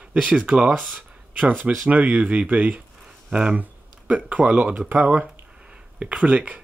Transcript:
This is glass, transmits no UVB, but quite a lot of the power. Acrylic.